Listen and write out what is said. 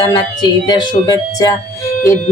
জানাচ্ছি ঈদের শুভেচ্ছা, ঈদ।